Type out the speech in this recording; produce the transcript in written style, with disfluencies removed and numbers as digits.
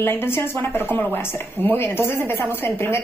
La intención es buena, pero ¿cómo lo voy a hacer? Muy bien, entonces empezamos con el primer